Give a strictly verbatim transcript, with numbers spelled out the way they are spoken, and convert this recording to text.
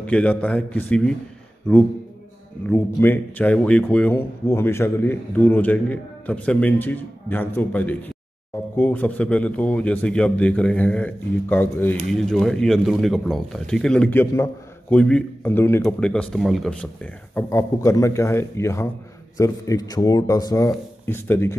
किया जाता है किसी भी रूप रूप में, चाहे वो एक हुए हों, वो हमेशा के लिए दूर हो जाएंगे। सबसे मेन चीज़, ध्यान से उपाय देखिए। आपको सबसे पहले तो जैसे कि आप देख रहे हैं ये का ये जो है ये अंदरूनी कपड़ा होता है, ठीक है। लड़की अपना कोई भी अंदरूनी कपड़े का इस्तेमाल कर सकते हैं। अब आपको करना क्या है, यहाँ सिर्फ एक छोटा सा इस तरीके।